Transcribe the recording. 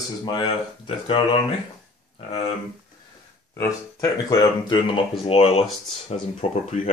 This is my Deathguard army. Technically I'm doing them up as loyalists, as in proper